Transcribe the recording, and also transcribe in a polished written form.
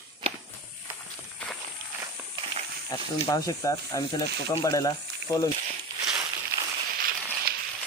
आता तुम्ही पाहू शकतात, आम्ही त्याला कोकम पाडायला. फॉलो.